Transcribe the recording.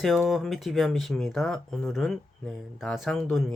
안녕하세요. 한빛TV 한빛입니다. 오늘은 나상도님.